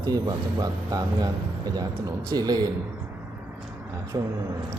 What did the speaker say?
ที่บาทสมบัติตามงานขยายถนนสี่เลน ช่วง